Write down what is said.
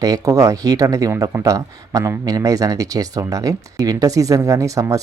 ఎక్కువగా హీట్ అనేది ఉండకుండా మనం మినిమైజ్ అనేది చేస్తూ ఉండాలి. ఈ వింటర్ సీజన్ కానీ సమ్మర్.